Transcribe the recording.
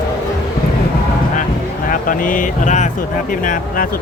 อ่ะนะครับ ตอนนี้ล่าสุดนะครับพี่นาล่าสุด